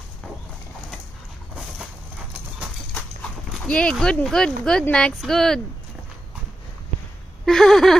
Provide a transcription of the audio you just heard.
Yeah, good, good, good, Max, good.